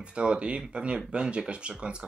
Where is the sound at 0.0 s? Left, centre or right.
Right.